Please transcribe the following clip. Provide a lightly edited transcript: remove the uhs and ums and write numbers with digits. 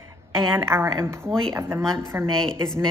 And our employee of the month for May is